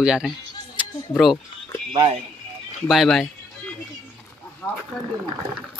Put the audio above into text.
जा रहे हैं bro, bye bye bye.